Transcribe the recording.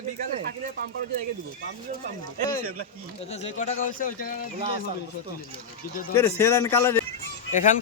যে টাকা হয়েছে ওই টাকা। সেলান কালার। এখান।